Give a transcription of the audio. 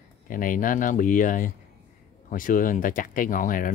Cái này nó bị hồi xưa người ta chặt cái ngọn này rồi.